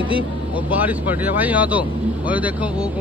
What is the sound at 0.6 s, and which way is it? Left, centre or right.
Speech, centre.